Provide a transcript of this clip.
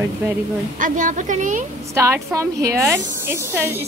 Very good. अब यहाँ पर करने हैं। Start from here. इस।